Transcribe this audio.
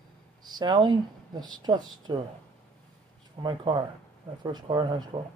Sally the Strutster. It's for my car, my first car in high school.